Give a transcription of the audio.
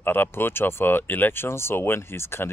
At approach of elections, so when his